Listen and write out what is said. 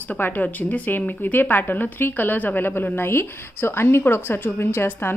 తో పాటే వచ్చింది. సేమ్ మీకు ఇదే ప్యాటర్న్లో 3 కలర్స్ అవైలబుల్ ఉన్నాయి. సో అన్నీ కూడా ఒకసారి చూపించేస్తాను.